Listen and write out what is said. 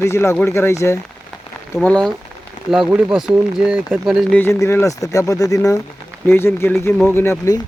लागवड करायची आहे. तुम्हाला लागवडीपासून जे खतपाण्याचं नियोजन दिलेलं असतं त्या पद्धतीनं नियोजन केलं की मोहगणी आपली.